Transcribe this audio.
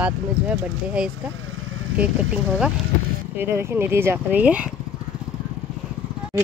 रात में जो है बर्थडे है इसका, केक कटिंग होगा। तो इधर देखिए निधि जा रही है।